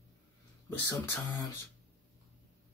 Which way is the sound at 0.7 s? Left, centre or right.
Centre.